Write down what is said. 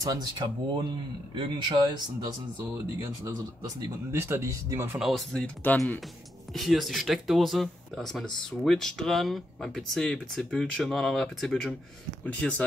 20 Carbon, irgendein Scheiß. Und das sind so die ganzen, also das sind die bunten Lichter, die man von außen sieht. Dann hier ist die Steckdose, da ist meine Switch dran, mein PC, PC-Bildschirm, noch ein anderer PC-Bildschirm. Und hier ist